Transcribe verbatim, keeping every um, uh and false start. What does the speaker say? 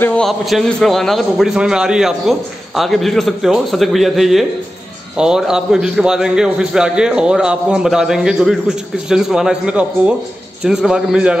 हो आपको चेंजेस करवाना, अगर प्रॉपर्टी समझ में आ रही है आपको, आके विजिट कर सकते हो। सजग भैया थे ये, और आपको विजिट करवा देंगे ऑफिस पे आके, और आपको हम बता देंगे जो भी कुछ चेंजेस करवाना है इसमें, तो आपको वो चेंजेस करवा के मिल जाएगा।